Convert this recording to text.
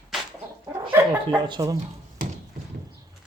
Şu kapıyı açalım.